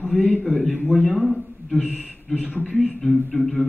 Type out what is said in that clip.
Trouver les moyens de ce focus, de